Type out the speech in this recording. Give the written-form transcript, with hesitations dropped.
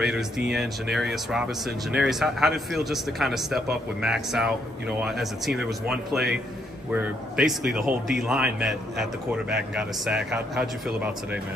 Raiders DN, Janarius Robinson. Janarius, how did it feel just to kind of step up with Max out? You know, as a team, there was one play where basically the whole D-line met at the quarterback and got a sack. How'd you feel about today, man?